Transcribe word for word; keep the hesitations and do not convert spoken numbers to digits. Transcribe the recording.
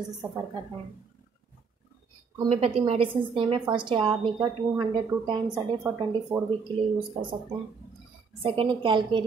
से सफ़र कर रहे हैं। Homeopathy medicine name है, फर्स्ट है Arnica two hundred two times a day for twenty four week के लिए यूज़ कर सकते हैं। सेकेंड है कैलकेरिया।